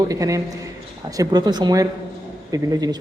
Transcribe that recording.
এখানে সে পুরাতন সময়ের বিভিন্ন জিনিস।